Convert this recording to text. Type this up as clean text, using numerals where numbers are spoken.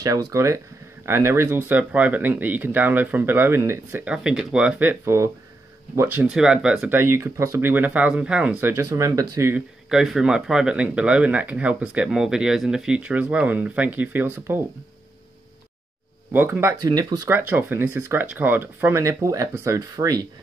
Michelle's got it. And there is also a private link that you can download from below, and I think it's worth it for watching 2 adverts a day. You could possibly win £1,000. So just remember to go through my private link below, and that can help us get more videos in the future as well. And thank you for your support. Welcome back to Nipple Scratch Off, and this is Scratchcard from a Nipple, episode 3.